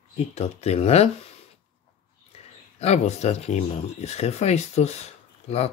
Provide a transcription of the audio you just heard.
I to tyle. A w ostatniej mam jest Hefajstos,